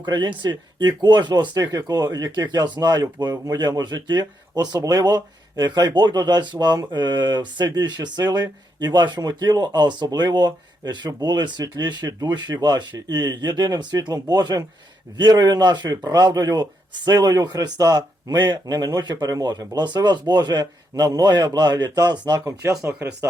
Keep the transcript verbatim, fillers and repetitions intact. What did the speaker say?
Українці, і кожного з тих, яко- яких я знаю в моєму житті, особливо, е, хай Бог додасть вам е, все більші сили і вашому тілу, а особливо, е, щоб були світліші душі ваші. І єдиним світлом Божим, вірою нашою, правдою, силою Христа ми неминуче переможемо. Благослови вас, Боже, на многі блага літа знаком чесного Христа.